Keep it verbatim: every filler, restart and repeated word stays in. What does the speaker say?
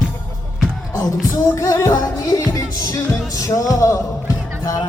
어둠 속을 환히 비추는 저.